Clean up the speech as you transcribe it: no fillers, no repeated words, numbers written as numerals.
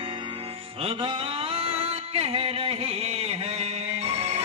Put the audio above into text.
सदा कह रही है।